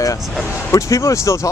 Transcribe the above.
Which people are still talking.